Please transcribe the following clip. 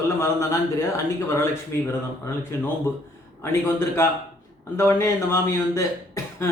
மறந்தானான்னு தெரியாது. அன்றைக்கி வரலட்சுமி விரதம், வரலட்சுமி நோன்பு அன்றைக்கி வந்திருக்கா. அந்த உடனே இந்த மாமி வந்து